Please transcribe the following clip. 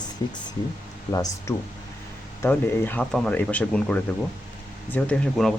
6c plus 2। তাহলে এই half আমরা এই পাশে গুণ করে দেবো, যেহেতু এই পাশে গুণ।